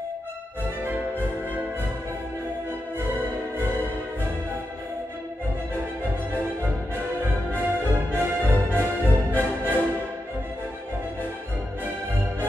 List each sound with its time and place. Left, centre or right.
7.5 s music: right
9.3 s music: left